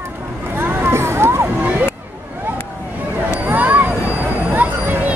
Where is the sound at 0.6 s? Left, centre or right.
Right.